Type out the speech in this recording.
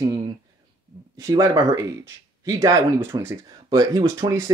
She lied about her age. He died when he was 26, but he was 26.